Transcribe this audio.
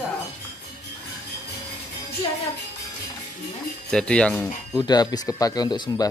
Jadi yang udah habis kepake untuk sembah.